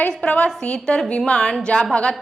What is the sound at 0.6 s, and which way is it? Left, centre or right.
A woman's voice, centre.